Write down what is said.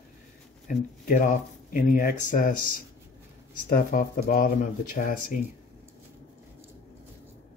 and get off any excess stuff off the bottom of the chassis.